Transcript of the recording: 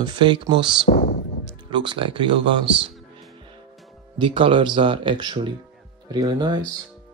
Fake moss looks like real ones. The colors are actually really nice.